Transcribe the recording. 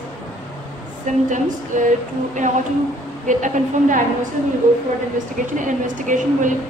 Symptoms, in order to get a confirmed diagnosis, we'll go for the investigation, and investigation will